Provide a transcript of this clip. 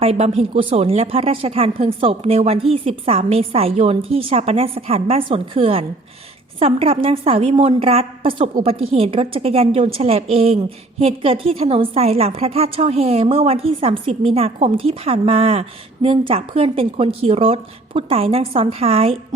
ไปบำเพ็ญกุศลและพระราชทานเพลิงศพในวันที่ 13 เมษายนที่ฌาปนสถานบ้านสวนเขื่อน สำหรับนางสาววิมลรัตน์ประสบอุบัติเหตุรถจักรยานยนต์แฉลบเอง เหตุเกิดที่ถนนสายหลังพระธาตุช่อแฮเมื่อวันที่ 30 มีนาคมที่ผ่านมา เนื่องจากเพื่อนเป็นคนขี่รถ ผู้ตายนั่งซ้อนท้าย